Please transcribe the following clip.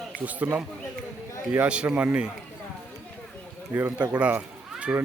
చూస్తున్నాం. ఈ ఆశ్రమాన్ని మీరంతా కూడా చూడండి.